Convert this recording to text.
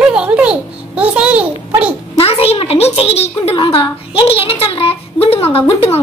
எந்திரி, நீ செய்டி பொடி. நான் செய்ய மாட்டேன், நீ செய்டி குண்டு மாங்கா. ஏண்டி என்ன சொல்ற? குண்டு மாங்கா குண்டு மாங்கா.